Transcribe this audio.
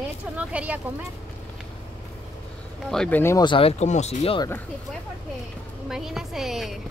De hecho, no quería comer. Hoy venimos a ver cómo siguió, ¿verdad? Sí, pues, porque imagínese.